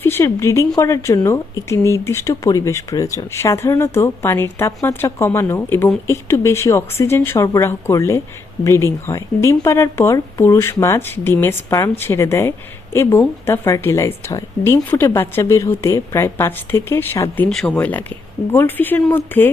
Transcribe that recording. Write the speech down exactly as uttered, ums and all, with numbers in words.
ফিশের breeding করার জন্য একটি নির্দিষ্ট পরিবেশ প্রয়োজন। সাধারণত পানির তাপমাত্রা কমানো এবং একটু বেশি অক্সিজেন সরবরাহ করলে ব্রিডিং হয়। ডিম পাড়ার পর পুরুষ মাছ ডিমে স্পার্ম ছেড়ে দেয় এবং তা ফার্টিলাইজড হয়। ডিম ফুটে বাচ্চা বের হতে প্রায় পাঁচ থেকে সাত দিন সময় লাগে। গোল্ডফিশের মধ্যে।